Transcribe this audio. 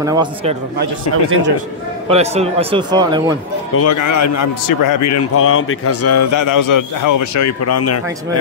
I wasn't scared of him. I was injured, but I still fought and I won. Well, look, I'm super happy you didn't pull out because that was a hell of a show you put on there. Thanks, mate.